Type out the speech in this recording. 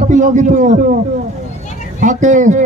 प्रतियोगिता आके।